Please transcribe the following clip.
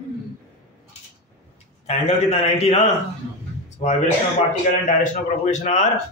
Angle कितना? 90 ना। Vibration of particle and direction of propagation are।